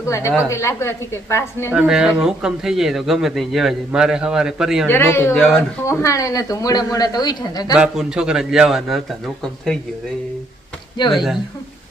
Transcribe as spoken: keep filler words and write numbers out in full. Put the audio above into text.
ભગવાનને પગે લાગવાથી કઈ પાસ ને અને આમાં હુકમ થઈ જાય તો ગમે ત્યાં જવાય જાય. મારે સવારે પરિયાણ બાપુ જવાનું, ઓહાણે નતું, મોડા મોડા તો ઉઠ્યા હતા. બાપુ છોકરાને જવાના હતા ને હુકમ થઈ ગયો તો એ બધા. જવાઈ ગયું.